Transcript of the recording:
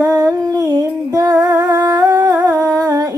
وسلم.